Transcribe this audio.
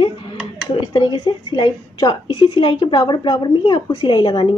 तो इस तरीके से सिलाई इसी सिलाई के बराबर बराबर में ही आपको सिलाई लगानी है।